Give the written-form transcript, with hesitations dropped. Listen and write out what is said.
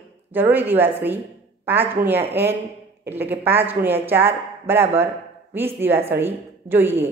જરૂરી દિવાસળી 5 ગુણ્યા એન એટલે કે 5 ગુણ્યા 4 બરાબર 20 દિવાસળી જોઈએ.